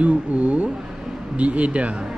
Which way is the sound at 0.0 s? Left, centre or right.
Right.